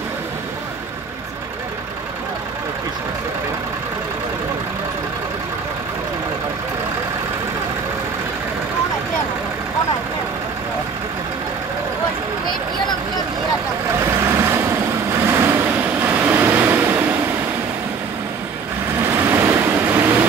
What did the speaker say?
Ona je prema. Ona je prema. I onog.